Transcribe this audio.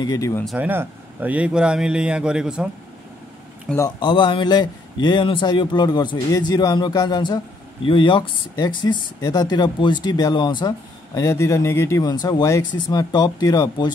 Negative हुन्छ, हैन? र यही कुरा हामीले यहाँ गरेको छौँ। ल, अब हामीलाई यही अनुसार यो प्लट गर्छौँ। A0 हाम्रो कहाँ जान्छ? यो यक्स एक्सिस यतातिर पोजिटिभ भ्यालु आउँछ, यतातिर नेगेटिभ हुन्छ। वाइ एक्सिसमा टपतिर पोजिटिभ।